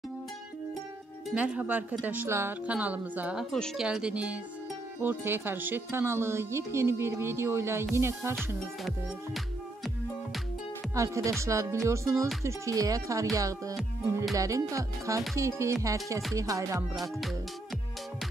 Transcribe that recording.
Merhaba arkadaşlar, kanalımıza hoş geldiniz. Ortaya Karışık kanalı yepyeni bir videoyla yine karşınızdadır. Arkadaşlar, biliyorsunuz Türkiye'ye kar yağdı. Ünlülerin kar keyfi herkesi hayran bıraktı.